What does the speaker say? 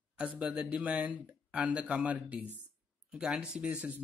as per the demand and the commodities. Okay, anticipations.